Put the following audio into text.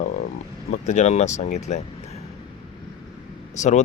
भक्तजनांना सांगितलं आहे. सर्व.